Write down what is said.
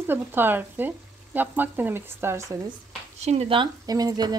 Siz de bu tarifi yapmak denemek isterseniz şimdiden emeğinizi.